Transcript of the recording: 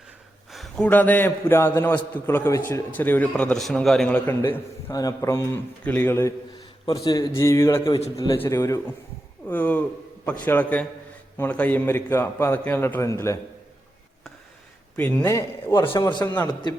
കൂടാതെ പുരാതന വസ്തുക്കളൊക്കെ വെച്ച് ചെറിയൊരു പ്രദർശനം കാര്യങ്ങളൊക്കെ ഉണ്ട്. അതിനപ്പുറം കിളികൾ, കുറച്ച് ജീവികളൊക്കെ വെച്ചിട്ടുള്ള ചെറിയൊരു പക്ഷികളൊക്കെ നമ്മൾ കയ്യം വരയ്ക്കുക, അപ്പോൾ അതൊക്കെ നല്ല ട്രെൻഡല്ലേ. പിന്നെ വർഷം വർഷം നടത്തി.